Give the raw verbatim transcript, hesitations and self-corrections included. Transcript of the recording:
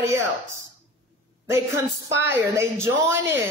Else. They conspire, they join in.